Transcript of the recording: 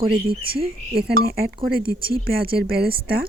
করে দিচ্ছি। এখানে অ্যাড করে দিচ্ছি পেঁয়াজের বেরেস্তা।